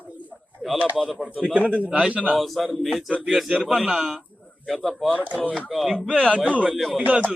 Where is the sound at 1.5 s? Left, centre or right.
Right.